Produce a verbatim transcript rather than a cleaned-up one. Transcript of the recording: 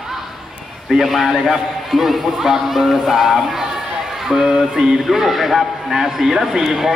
เตรียมมาเลยครับลูกฟุตบอลเบอร์สาม เบอร์สี่ลูกนะครับนะสีละสี่คน